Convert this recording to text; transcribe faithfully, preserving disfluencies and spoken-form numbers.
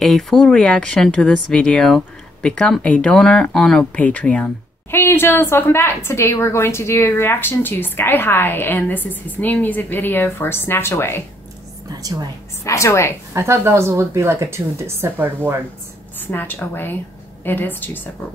A full reaction to this video, become a donor on our Patreon. Hey Angels, welcome back. Today we're going to do a reaction to Sky High, and this is his new music video for Snatch Away. Snatch Away. Snatch Away. I thought those would be like a two separate words. Snatch Away. It is two separate